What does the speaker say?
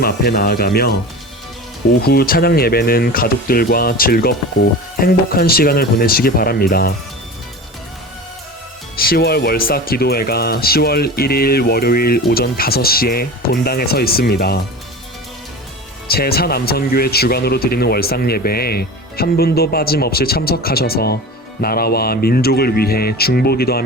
앞에 나아가며 오후 찬양 예배는 가족들과 즐겁고 행복한 시간을 보내시기 바랍니다. 10월 월삭 기도회가 10월 1일 월요일 오전 5시에 본당에서 있습니다. 제4남선교회 주관으로 드리는 월삭 예배에 한 분도 빠짐없이 참석하셔서 나라와 민족을 위해 중보기도하며